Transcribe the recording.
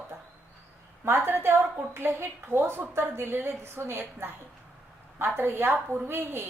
होता. मात्र त्यावर कुठलेही ठोस उत्तर दिलेले दिसून येत नाही. मात्र यापूर्वीही.